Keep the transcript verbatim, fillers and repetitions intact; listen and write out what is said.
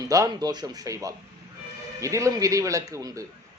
தான் தோஷம் செய்வாள். இதிலும் விதிவிலக்கு உண்டு.